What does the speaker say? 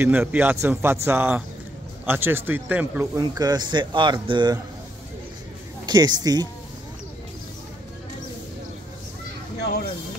În piață, în fața acestui templu, încă se ard chestii.